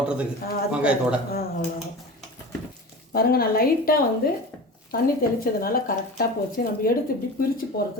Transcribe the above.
போடுறதுக்கு வெங்காயத்தோட. அவ்வளோதான். பாருங்கள், நான் லைட்டாக வந்து தண்ணி தெளித்ததுனால கரெக்டாக போச்சு. நம்ம எடுத்து இப்படி பிரித்து போகிறதுக்கு.